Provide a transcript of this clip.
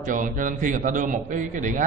Trường, cho nên khi người ta đưa một cái điện áp.